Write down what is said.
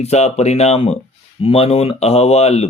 चा परिणाम म्हणून अहवाल.